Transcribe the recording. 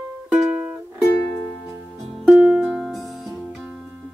(no speech)